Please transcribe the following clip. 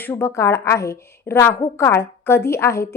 शुभ काळ आहे, राहू काळ कधी आहे ते.